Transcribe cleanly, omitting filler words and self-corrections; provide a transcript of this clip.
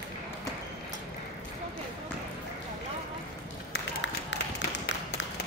It's okay, it's okay.